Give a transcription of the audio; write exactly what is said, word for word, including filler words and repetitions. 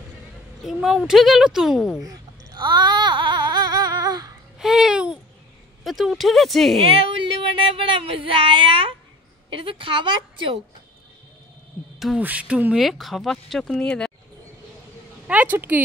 এমা উঠে গেল তো। হ্যাঁ, এ তো উঠে গেছে। এ উল্লু বানায় বড় মজা আয়া। এটা তো খাবার চোখ। দুষ্টু মেয়ে, খাবার চোখ নিয়ে দেখ। এই ছুটকি।